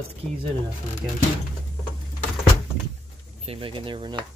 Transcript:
Left the keys in and nothing, guys. Came back in there for nothing.